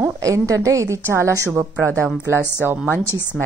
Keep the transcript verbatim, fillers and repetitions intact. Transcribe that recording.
ఏంటంటే ఇది చాలా శుభప్రదం, ప్లస్ మంచి స్మెల్.